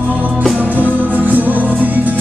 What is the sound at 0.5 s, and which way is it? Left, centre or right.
Music, right.